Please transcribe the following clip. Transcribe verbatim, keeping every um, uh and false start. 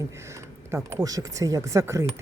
Так, кошик це як закритий.